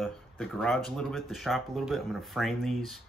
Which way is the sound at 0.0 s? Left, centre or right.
Centre.